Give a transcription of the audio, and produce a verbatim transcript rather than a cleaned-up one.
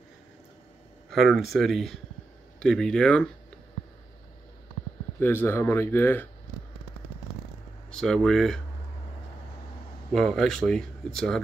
hundred thirty decibels down. There's the harmonic there. So we're, well, actually it's a hundred.